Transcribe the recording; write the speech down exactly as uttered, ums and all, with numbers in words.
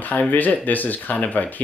Time visit. This is kind of a